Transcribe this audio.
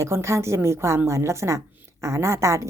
ค่อนข้างที่จะมีความเหมือนลักษณะหน้าตา